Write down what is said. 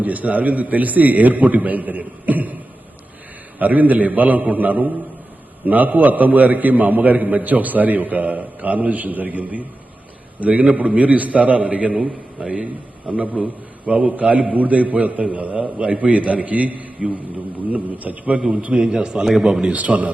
చేసిన అరవింద్ తెలిసి ఎయిర్పోర్ట్కి బయలుదేరాడు. అరవింద్ ఇలా ఇవ్వాలనుకుంటున్నాను, నాకు అత్తమ్మ గారికి మా అమ్మగారికి మధ్య ఒకసారి ఒక కాన్వర్జేషన్ జరిగింది. జరిగినప్పుడు మీరు ఇస్తారా అని అడిగాను. అయ్యి అన్నప్పుడు, బాబు కాలి బూడిదైపోతాం కదా, అయిపోయే దానికి చచ్చిపోయి ఉంచుకుని ఏం చేస్తాం, అలాగే బాబు నీ ఇష్టం అన్నారు.